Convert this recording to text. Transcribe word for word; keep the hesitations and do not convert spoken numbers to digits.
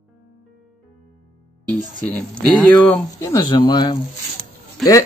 Чистили. Берем и нажимаем. Э,